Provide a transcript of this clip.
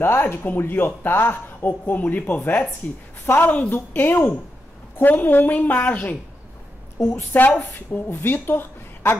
Como Lyotard ou como Lipovetsky, falam do eu como uma imagem. O self, o Vitor,